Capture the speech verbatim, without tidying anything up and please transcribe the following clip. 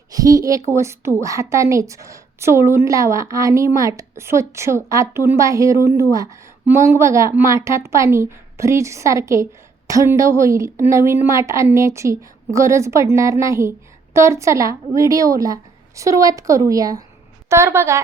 ही एक वस्तू हातानेच चोळून लावा आणि माठ स्वच्छ आतून बाहेरून धुवा. मग बघा, माठात पाणी फ्रीजसारखे थंड होईल. नवीन माठ आणण्याची गरज पडणार नाही. तर चला, व्हिडिओला सुरुवात करूया. तर बघा.